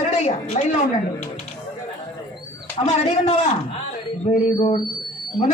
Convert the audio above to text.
రెడీగా లైన్లో ఉండండి. అమ్మ, రెడీగా ఉన్నావా? Very good.